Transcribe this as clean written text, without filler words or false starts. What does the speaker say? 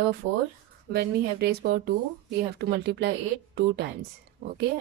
4. When we have raised power 2, we have to multiply it 2 times. Okay,